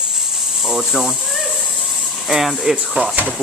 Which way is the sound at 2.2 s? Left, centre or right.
Centre.